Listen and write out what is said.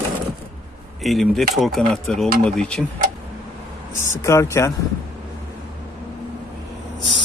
Elimde tork anahtarı olmadığı için sıkarken.